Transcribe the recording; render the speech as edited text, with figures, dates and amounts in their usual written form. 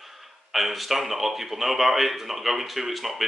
I understand not a lot of people know about it, they're not going to, it's not been